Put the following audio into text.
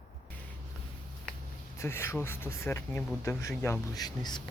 Це 6 серпня буде вже яблучний.